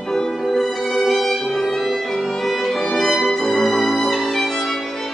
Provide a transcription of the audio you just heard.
(no speech)